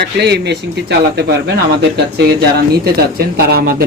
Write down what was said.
রাখলে এই মেশিনটি চালাতে পারবেন। আমাদের কাছে যারা নিতে চাচ্ছেন তারা আমাদের